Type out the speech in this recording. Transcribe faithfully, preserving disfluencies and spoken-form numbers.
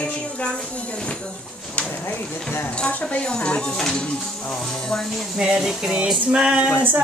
Yung gamit mo dyan dito. How do you get that? Kasya ba yung hat? Just release. Oh, man. One yan. Merry Christmas!